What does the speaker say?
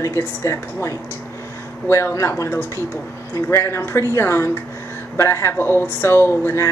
It gets to that point. Well, I'm not one of those people. And granted, I'm pretty young, but I have an old soul, and